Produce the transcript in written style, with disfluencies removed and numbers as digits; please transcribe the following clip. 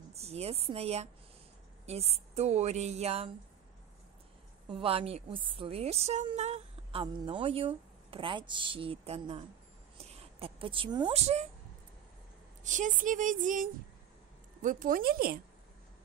Чудесная история. Вами услышана, а мною прочитана. Так почему же счастливый день? Вы поняли?